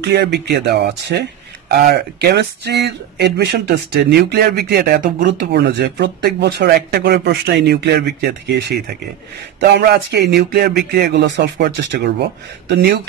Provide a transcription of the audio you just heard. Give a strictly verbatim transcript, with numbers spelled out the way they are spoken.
Nuclear বিক্রিয়া দেওয়া আছে। আর কেমিস্ট্রির এডমিশন টেস্টে নিউক্লিয়ার বিক্রিয়াটা এত গুরুত্বপূর্ণ যে প্রত্যেক বছর একটা করে প্রশ্ন এই নিউক্লিয়ার বিক্রিয়া থেকে এসেই থাকে। তো আমরা আজকে এই নিউক্লিয়ার বিক্রিয়াগুলো সলভ করার চেষ্টা করব। তো নিউক্লিয়ার।